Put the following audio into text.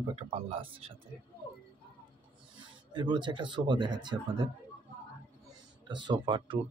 একটা পাল্লা আছে সাথে। এরপর হচ্ছে একটা সোফা দেখাচ্ছি আপনাদের। একটা সোফা 2।